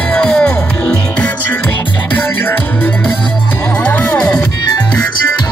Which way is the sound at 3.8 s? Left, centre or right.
Left.